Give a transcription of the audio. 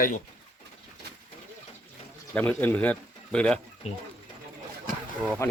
อยู่ เดี๋ยวมื้ออื่นมื้อเฮือเบิ่งเด้อ โอ้